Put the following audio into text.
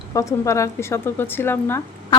প্রথমবার আর কি সতর্ক ছিলাম না।